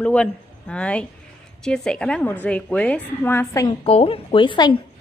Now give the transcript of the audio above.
Luôn. Đấy. Chia sẻ các bác một dề quế hoa xanh cốm, quế xanh.